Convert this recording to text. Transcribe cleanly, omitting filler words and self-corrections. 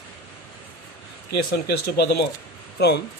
Case 1, case 2 பார்த்தோமா? அப்புறம்.